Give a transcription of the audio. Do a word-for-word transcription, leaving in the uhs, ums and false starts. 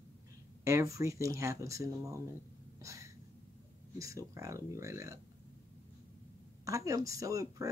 Everything happens in the moment. You're so proud of me right now. I am so impressed.